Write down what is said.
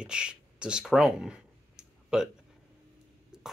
Just chrome. But